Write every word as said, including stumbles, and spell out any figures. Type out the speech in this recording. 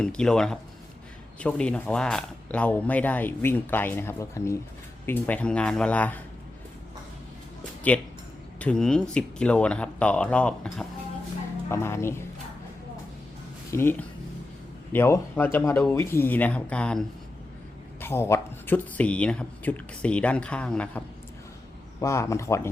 กิโลนะครับ โชคดีหน่อยว่าเราไม่ได้วิ่งไกลนะครับรถคันนี้วิ่งไปทำงานเวลา เจ็ด ถึง สิบ กิโลนะครับ ต่อรอบนะครับ ประมาณนี้ ทีนี้ เดี๋ยวเราจะมาดูวิธีนะครับ การ ถอดชุดสีนะครับ ชุดสีด้านข้างนะครับ ว่ามันถอดยัง